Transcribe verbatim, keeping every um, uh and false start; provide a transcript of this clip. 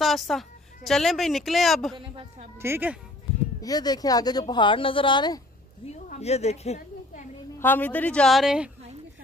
आस्ता चलें भाई, निकले अब, ठीक है। ये देखें आगे जो पहाड़ नजर आ रहे हैं, ये देखें हम इधर ही जा रहे हैं।